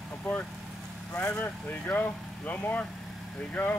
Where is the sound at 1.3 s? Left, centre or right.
Left.